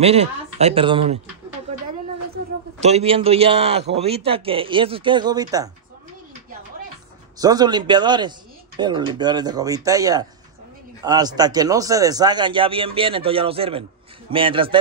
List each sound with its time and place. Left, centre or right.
0.0 s speech: centre
2.3 s speech: centre
7.3 s speech: centre